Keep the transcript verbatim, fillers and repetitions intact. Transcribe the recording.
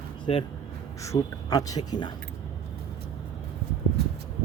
Sir shoot আছে কি না।